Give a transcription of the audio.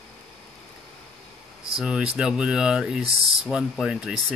So SWR is 1.36.